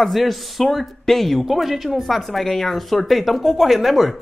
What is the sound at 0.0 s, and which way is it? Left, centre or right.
Speech, centre.